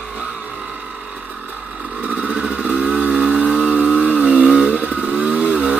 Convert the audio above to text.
(no speech)